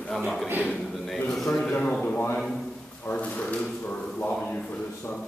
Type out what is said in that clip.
I'm not going to get into the names. Did Attorney General DeWine argue for his or lobby you for his son?